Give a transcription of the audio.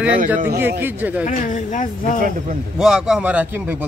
जाते हैं एक ही जगह। वो आपको हमारा हकीम भाई।